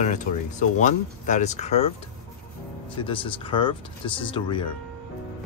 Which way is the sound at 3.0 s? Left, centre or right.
Centre.